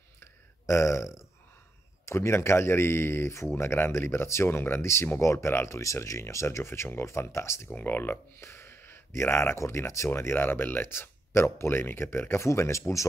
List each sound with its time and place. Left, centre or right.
0.2 s a sound: left
2.0 s speech: left
7.7 s speech: left